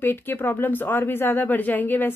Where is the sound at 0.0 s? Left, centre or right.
Left.